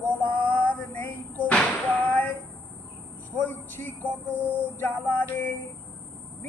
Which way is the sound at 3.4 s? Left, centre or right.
Left.